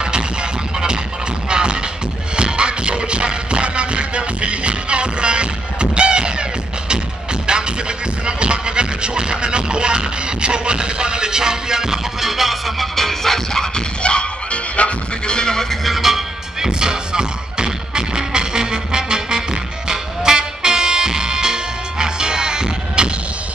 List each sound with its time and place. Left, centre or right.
0.0 s music: right
8.3 s music: right; by 13.8 s centre
14.0 s music: left
15.3 s a sound: centre
15.8 s music: centre
16.8 s music: centre